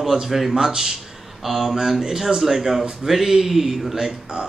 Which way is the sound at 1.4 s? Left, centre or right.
Centre.